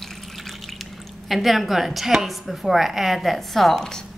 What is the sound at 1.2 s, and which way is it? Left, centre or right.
A woman's voice, centre.